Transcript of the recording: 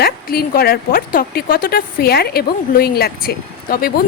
Clean করার পর ত্বকটি কতটা ফেয়ার এবং গ্লোয়িং লাগছে। তবে।